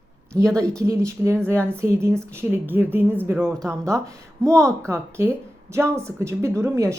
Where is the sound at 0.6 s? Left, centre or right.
Right.